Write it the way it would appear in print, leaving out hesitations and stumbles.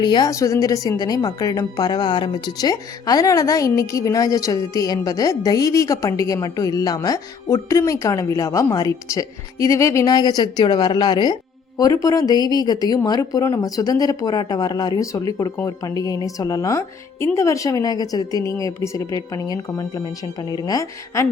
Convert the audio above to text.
வழியாக சுதந்திர சிந்தனை மக்களிடம் பரவ ஆரம்பிச்சிச்சு. அதனால தான் இன்னைக்கு விநாயகர் சதுர்த்தி என்பது தெய்வீக பண்டிகை மட்டும் இல்லாமல் ஒற்றுமைக்கான விழாவாக மாறிடுச்சு. இதுவே விநாயகர் சதுர்த்தியோட வரலாறு. ஒரு புறம் தெய்வீகத்தையும் மறுபுறம் நம்ம சுதந்திர போராட்ட வரலாறையும் சொல்லிக் கொடுக்கும் ஒரு பண்டிகைன்னே சொல்லலாம். இந்த வருஷம் விநாயகர் சதுர்த்தி நீங்கள் எப்படி செலிப்ரேட் பண்ணீங்கன்னு கமெண்ட்டில் மென்ஷன் பண்ணிடுங்க. அண்ட்